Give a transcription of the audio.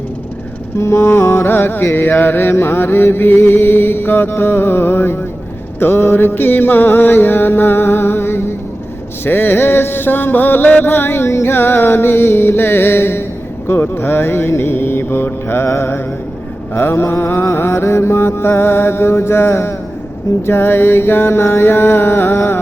মরাকে আর মারবি কতই, তোর কি মায়া নাই? শেষ সম্বল ভাঙ্গা নিলে কোথায় নিব ঠাই? আমার মাতা গোজা জায়গা নায়া।